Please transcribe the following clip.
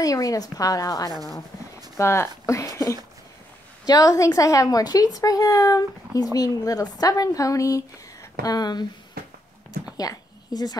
The arena's plowed out, I don't know. But Joe thinks I have more treats for him. He's being a little stubborn pony. Yeah, he's just